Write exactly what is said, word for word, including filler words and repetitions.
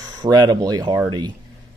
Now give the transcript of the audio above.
Incredibly hardy.